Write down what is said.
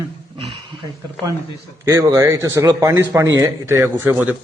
काही तर पाणी दिसत. हे बघा, इथे सगळं पाणीच पाणी आहे इथे या गुफेमध्ये.